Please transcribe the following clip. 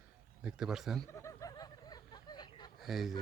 দেখতে পাচ্ছেন, এই যে।